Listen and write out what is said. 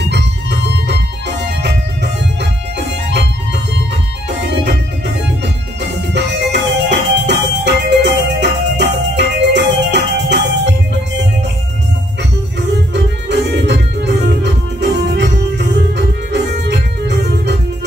(no speech)